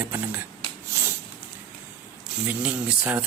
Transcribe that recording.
பண்ணுங்கள். Winning miss ஆகுது.